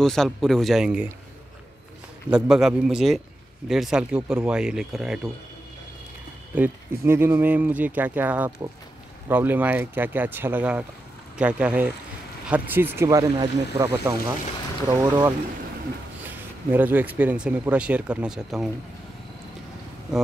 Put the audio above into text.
2 साल पूरे हो जाएंगे लगभग। अभी मुझे 1.5 साल के ऊपर हुआ ये लेकर ऑटो। तो इतने दिनों में मुझे क्या क्या प्रॉब्लम आए, क्या क्या अच्छा लगा, क्या क्या है, हर चीज़ के बारे में आज मैं पूरा बताऊंगा। पूरा ओवरऑल मेरा जो एक्सपीरियंस है मैं पूरा शेयर करना चाहता हूँ।